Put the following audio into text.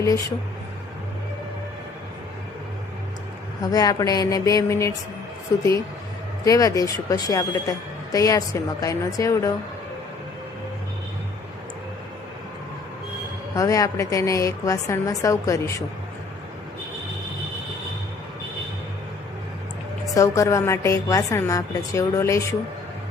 લઈશું. હવે આપણે એને 2 મિનિટ સુધી રહેવા દઈશું. પછી આપણે તૈયાર છે મકાઈનો ચેવડો. હવે આપણે તેને એક વાસણમાં સર્વ કરીશું. સર્વ કરવા માટે એક વાસણમાં આપણે ચેવડો લઈશું.